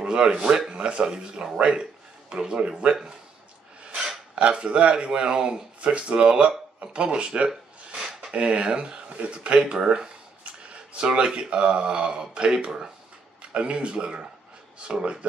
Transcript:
It was already written. I thought he was going to write it, but it was already written. After that, he went home, fixed it all up, and published it. And it's a paper, sort of like a paper, a newsletter, sort of like